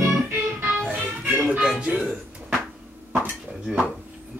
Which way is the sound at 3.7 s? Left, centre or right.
Centre.